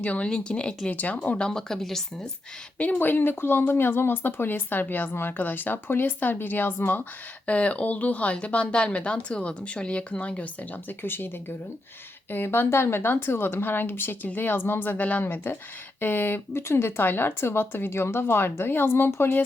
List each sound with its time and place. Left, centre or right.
0.0 s speech: centre
1.5 s speech: centre
2.7 s speech: left
7.4 s speech: left